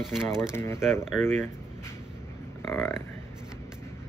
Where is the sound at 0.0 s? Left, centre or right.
Centre.